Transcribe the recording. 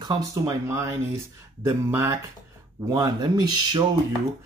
Comes to my mind is the Mach 1. Let me show you.